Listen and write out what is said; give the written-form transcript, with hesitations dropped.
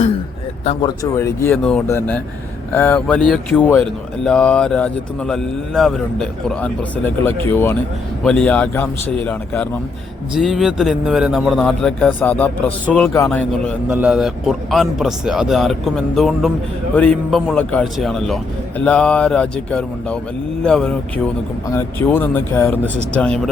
എത്താൻ കുറച്ച് വൈകി എന്നതുകൊണ്ട് തന്നെ വലിയ ക്യൂ ആയിരുന്നു. എല്ലാ രാജ്യത്തു നിന്നുള്ള എല്ലാവരും ഉണ്ട്. ഖുർആൻ പ്രസ്സിലേക്കുള്ള ക്യൂ ആണ്. വലിയ ആകാംക്ഷയിലാണ്. കാരണം ജീവിതത്തിൽ ഇന്ന് വരെ നമ്മുടെ നാട്ടിലൊക്കെ സാധാ പ്രസ്സുകൾ കാണാൻ എന്നല്ലാതെ ഖുർആൻ പ്രസ് അത് ആർക്കും എന്തുകൊണ്ടും ഒരു ഇമ്പമുള്ള കാഴ്ചയാണല്ലോ. എല്ലാ രാജ്യക്കാരും ഉണ്ടാവും, എല്ലാവരും ക്യൂ നിൽക്കും. അങ്ങനെ ക്യൂ നിന്ന് കയറുന്ന സിസ്റ്റമാണ് ഇവിടെ.